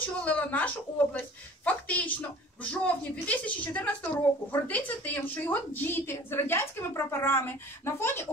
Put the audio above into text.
Очолила нашу область фактично в жовтні 2014 року гордиться тим, що його діти з радянськими прапорами на фоні.